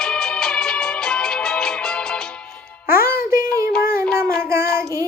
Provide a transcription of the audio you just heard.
ಆ ದೇವ ನಮಗಾಗಿ.